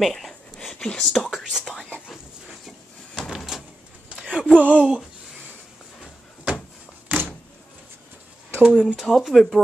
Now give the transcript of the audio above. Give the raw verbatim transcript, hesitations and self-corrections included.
Man, being a stalker is fun. Whoa! Totally on top of it, bro.